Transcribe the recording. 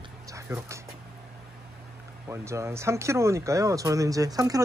자, 요렇게 완전 3kg니까요. 저는 이제 3kg.